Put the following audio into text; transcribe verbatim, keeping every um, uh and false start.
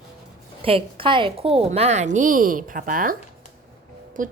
데칼코마니. 봐봐.